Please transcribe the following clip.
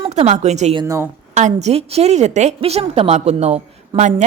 മുക്തമാക്കുകയും ചെയ്യുന്നു. 5. ശരീരത്തെ വിഷമുക്തമാക്കുന്നു. മഞ്ഞൾ.